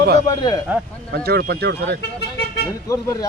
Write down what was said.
ಪಂಚಗೌಡ, ಪಂಚಗೌಡ ಸರಿ. ತೋರಿಸ್ಬರ್ರಿ.